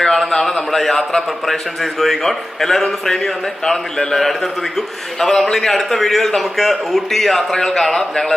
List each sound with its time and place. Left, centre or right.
0.0 s a man's voice: centre